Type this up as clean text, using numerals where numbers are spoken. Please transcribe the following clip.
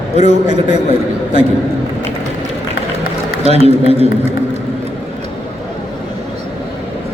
ഒരു എന്റർടൈനർ ആയിരിക്കും. Thank you. Thank you, thank you.